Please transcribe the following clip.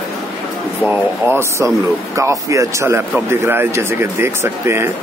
वाह, awesome look, काफी अच्छा लैपटॉप दिख रहा है जैसे कि देख सकते हैं।